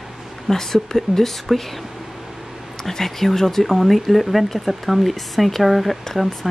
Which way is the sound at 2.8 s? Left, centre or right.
Centre.